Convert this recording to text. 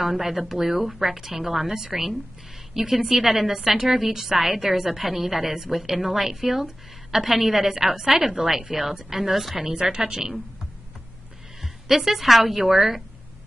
Shown by the blue rectangle on the screen. You can see that in the center of each side there is a penny that is within the light field, a penny that is outside of the light field, and those pennies are touching. This is how your